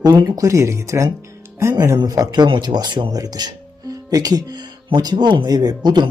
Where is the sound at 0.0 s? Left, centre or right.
Right.